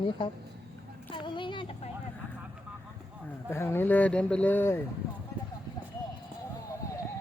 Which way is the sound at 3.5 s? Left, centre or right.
Centre.